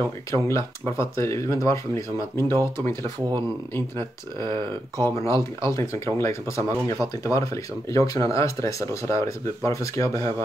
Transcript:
krångla. Bara för att, jag vet inte varför, men liksom att min dator, min telefon, internet, kameran, allting som krånglar liksom på samma gång. Jag fattar inte varför liksom. Jag som redan är stressad och sådär, liksom, varför ska jag behöva